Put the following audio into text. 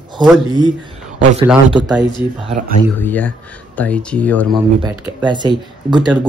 होली। और फिलहाल तो ताई जी बाहर आई हुई है, ताई जी और मम्मी बैठ के वैसे ही गुटर।